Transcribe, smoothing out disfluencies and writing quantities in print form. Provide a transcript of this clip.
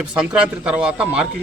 సంక్రాంతి తర్వాత మార్కింగ్.